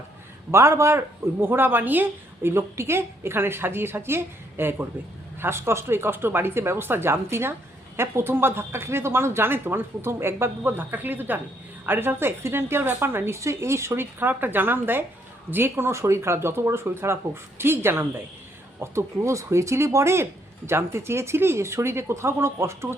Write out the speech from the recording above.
বারবার ওই মোহরা বানিয়ে ওই লোকটিকে এখানে সাজিয়ে সাজিয়ে করবে। শ্বাসকষ্ট, এই কষ্ট, বাড়িতে ব্যবস্থা জানতি না। হ্যাঁ, প্রথমবার ধাক্কা খেলে তো মানুষ জানে তো, মানুষ প্রথম একবার দুবার ধাক্কা খেলেই তো জানে। আর এটা তো অ্যাক্সিডেন্টাল ব্যাপার না, নিশ্চয়ই এই শরীর খারাপটা জানান দেয়। যে কোনো শরীর খারাপ, যত বড় শরীর খারাপ হোক, ঠিক জানান দেয়। অত ক্লোজ হয়েছিলি বরের, জানতে চেয়েছিলি যে শরীরে কোথাও কোনো কষ্ট।